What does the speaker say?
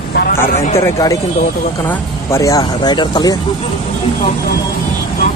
ᱟᱨ ᱮᱱᱛᱮ ᱨᱮ ᱜᱟᱹᱰᱤ ᱠᱤᱱ ᱫᱚᱦᱚ ᱦᱚᱴᱚ ᱠᱟᱜ ᱠᱟᱱᱟ ᱵᱟᱨᱭᱟ ᱨᱟᱭᱰᱟᱨ ᱛᱟᱞᱮ᱾